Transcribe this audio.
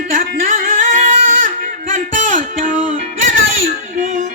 กับนา คันโตเจ้าอย่าได้บู